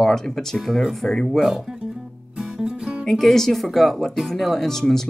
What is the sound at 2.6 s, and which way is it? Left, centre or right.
Music, centre.